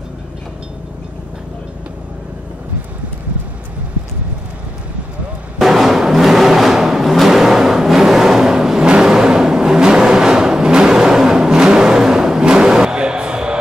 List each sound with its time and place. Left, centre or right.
5.6 s music: centre
9.0 s vehicle: centre